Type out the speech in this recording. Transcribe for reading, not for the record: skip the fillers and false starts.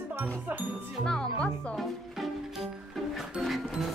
나 안 봤어.